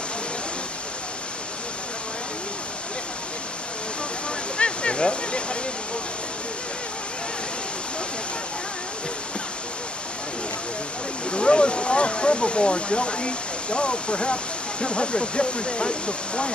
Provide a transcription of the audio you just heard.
Gorillas are herbivores. They'll eat, perhaps 200 different types of plants.